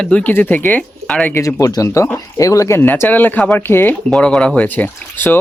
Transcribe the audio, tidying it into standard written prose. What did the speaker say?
2 KG থেকে 2.5 KG পর্যন্ত। এগুলোকে ন্যাচারালি খাবার খেয়ে বড় করা হয়েছে। সো